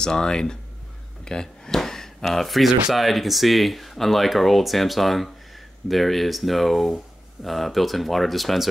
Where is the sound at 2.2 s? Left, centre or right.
Centre.